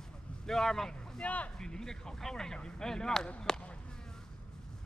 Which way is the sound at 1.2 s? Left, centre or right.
Left.